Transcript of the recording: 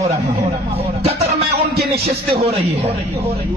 हो रहे हैं, कतर में उनकी नशिस्तें हो रही है।